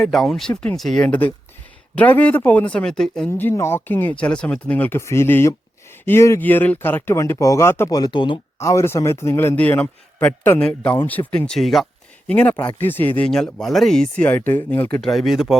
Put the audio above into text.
Down shifting ചെയ്യേണ്ടത്? Drive ചെയ്ത് പോകുന്ന സമയത്ത് എൻജിൻ നോക്കിങ് ചില സമയത്ത് നിങ്ങൾക്ക് ഫീൽ ചെയ്യും. ഈ ഒരു ഗിയറിൽ കറക്റ്റ് വണ്ടി പോകാത്ത പോലെ തോന്നും. ആ ഒരു സമയത്ത് നിങ്ങൾ എന്ത് ചെയ്യണം? പെട്ടെന്ന് ഡൗൺ ഷിഫ്റ്റിംഗ് ചെയ്യുക. ഇങ്ങനെ പ്രാക്ടീസ് ചെയ്ത് കഴിഞ്ഞാൽ വളരെ ഈസി ആയിട്ട് നിങ്ങൾക്ക് ഡ്രൈവ് ചെയ്ത് പോകാം.